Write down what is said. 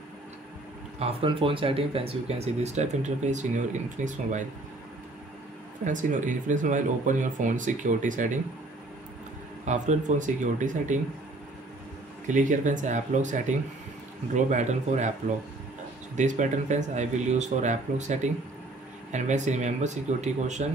After phone setting, friends, you can see this type interface in your Infinix mobile. Friends, in your Infinix mobile, open your phone security setting. After phone security setting, click here friends, app lock setting, draw pattern for app lock. So this pattern friends I will use for app lock setting. And friends, remember security question.